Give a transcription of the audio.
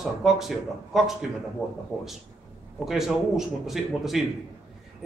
Kaksiota 20 vuotta pois. Okei, se on uusi, mutta silti.